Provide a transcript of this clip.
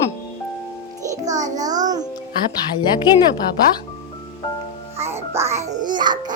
কি গরম। আর ভাল লাগে না বাবা। আর ভাল লাগে।